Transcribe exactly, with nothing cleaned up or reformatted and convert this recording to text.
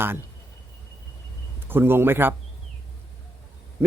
าน คุณงงไหมครับ